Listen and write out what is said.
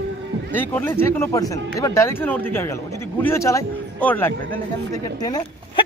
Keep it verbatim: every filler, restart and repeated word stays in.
এই করলে যে কোনো পার্সন, এবার ডাইরেকশন ওর দিকে হয়ে গেল, যদি গুলিও চালায় ওর লাগবে। দেন এখান থেকে টেনে।